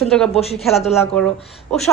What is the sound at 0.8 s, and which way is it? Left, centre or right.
A woman's voice, centre.